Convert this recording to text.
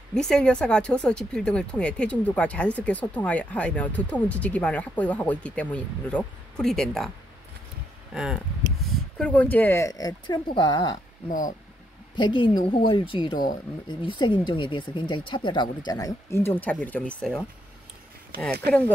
미셀 여사가 저서 집필 등을 통해 대중들과 자연스럽게 소통하며 두터운 지지 기반을 확보하고 있기 때문으로 풀이된다. 그리고 이제 트럼프가 뭐 백인 우월주의로 유색 인종에 대해서 굉장히 차별하고 그러잖아요. 인종 차별이 좀 있어요. 그런.